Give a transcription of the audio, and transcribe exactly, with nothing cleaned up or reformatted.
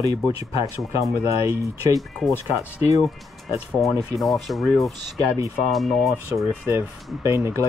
Of your butcher packs will come with a cheap coarse cut steel. That's fine if your knives are real scabby farm knives or if they've been neglected.